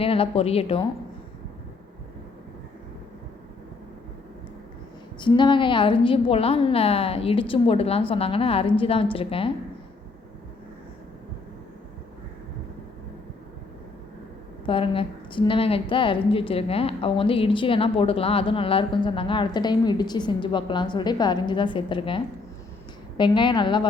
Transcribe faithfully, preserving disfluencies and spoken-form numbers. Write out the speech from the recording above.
நல்லா பொரியட்டும். சின்ன வெங்காயம் அரிஞ்சும் போடலாம், இல்லை இடிச்சும் போட்டுக்கலாம்னு சொன்னாங்க. நான் அரிஞ்சு தான் வச்சுருக்கேன். பாருங்கள், சின்ன வெங்காயத்தை அரிஞ்சு வச்சுருக்கேன். அவங்க வந்து இடித்து வேணால் போட்டுக்கலாம், அதுவும் நல்லாயிருக்குன்னு சொன்னாங்க. அடுத்த டைம் இடித்து செஞ்சு பார்க்கலாம்னு சொல்லிட்டு இப்போ அரிஞ்சு தான் சேர்த்துருக்கேன். வெங்காயம் நல்லா.